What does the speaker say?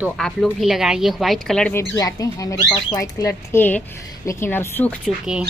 तो आप लोग भी लगाइए। वाइट कलर में भी आते हैं, मेरे पास वाइट कलर थे लेकिन अब सूख चुके।